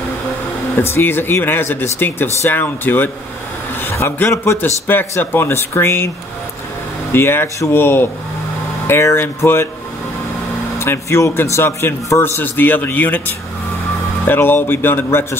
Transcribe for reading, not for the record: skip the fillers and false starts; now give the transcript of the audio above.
It even has a distinctive sound to it. I'm going to put the specs up on the screen, the actual air input and fuel consumption versus the other unit. That'll all be done in retrospect.